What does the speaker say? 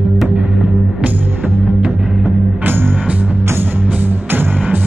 (no speech)